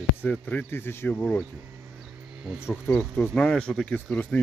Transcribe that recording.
Це 3000 оборотів. От, що хто знає, що таке скоростний.